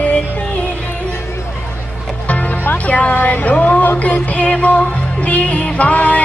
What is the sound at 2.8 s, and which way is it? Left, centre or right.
Music, left.